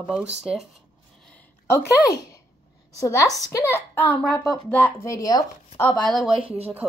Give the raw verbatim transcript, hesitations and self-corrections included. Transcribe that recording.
Mabosstiff. Okay, so that's gonna um, wrap up that video. Oh, by the way, here's a code.